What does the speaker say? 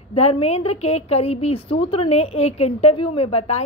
धर्मेंद्र के करीबी सूत्र ने एक इंटरव्यू में बताई।